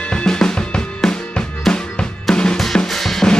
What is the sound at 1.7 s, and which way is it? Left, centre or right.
Drum, centre.